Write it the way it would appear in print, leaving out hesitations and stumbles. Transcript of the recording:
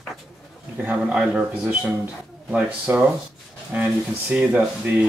You can have an idler positioned like so, and you can see that the